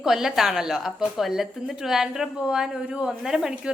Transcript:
കൊല്ലത്താണല്ലോ, അപ്പോൾ കൊല്ലത്തുനിന്ന് ട്രിവാൻഡ്രം പോകാൻ ഒരു 1.5 മണിക്കൂർ.